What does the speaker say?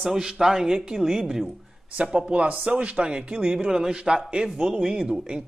Está em equilíbrio. Se a população está em equilíbrio, ela não está evoluindo.